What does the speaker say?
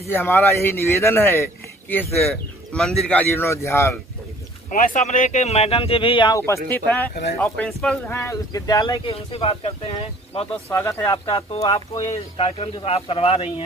इसलिए हमारा यही निवेदन है कि इस मंदिर का जीर्णोद्धार। हमारे सामने एक मैडम जी भी यहाँ उपस्थित हैं और प्रिंसिपल हैं उस विद्यालय के, उनसे बात करते हैं। बहुत बहुत स्वागत है आपका। तो आपको ये कार्यक्रम जो आप करवा रही हैं।